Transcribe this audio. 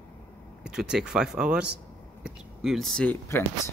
It will take 5 hours. We will say print.